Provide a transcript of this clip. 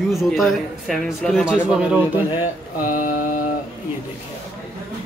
Use होता है, 7 plus हमारे वगैरह होते हैं। ये देखिए।